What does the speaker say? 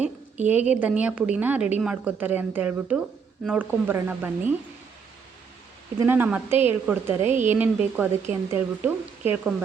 ಹೇಗೆ ಧನಿಯಾ ಪುಡಿನ ರೆಡಿ ಮಾಡ್ಕೋತಾರೆ ಅಂತ ಹೇಳ್ಬಿಟ್ಟು ನೋಡ್ಕೊಂಬರೋಣ ಬನ್ನಿ. ಇದನ್ನು ನಮ್ಮ ಅತ್ತೆ ಹೇಳ್ಕೊಡ್ತಾರೆ, ಏನೇನು ಬೇಕು ಅದಕ್ಕೆ ಅಂತ ಹೇಳ್ಬಿಟ್ಟು ಕೇಳ್ಕೊಂಬ.